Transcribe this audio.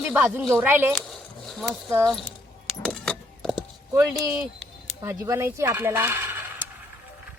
मी भाजून घेऊ राहिले. मस्त कोरडी भाजी बनायची आपल्याला.